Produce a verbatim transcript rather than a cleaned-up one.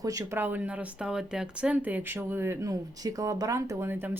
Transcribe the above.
Хочу правильно розставити акценти, якщо ви, ну, ці колаборанти, вони там.